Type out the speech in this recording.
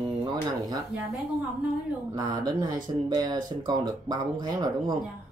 Nói năng gì hết. Dạ bé cũng không nói luôn. Là đến nay sinh con được 3-4 tháng rồi đúng không? Dạ.